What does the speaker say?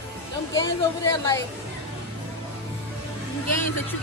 Them games over there, like, them games that you